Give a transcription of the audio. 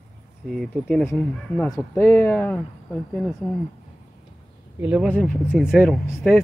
Si tú tienes una azotea, tienes un... Y les voy a ser sincero, ustedes.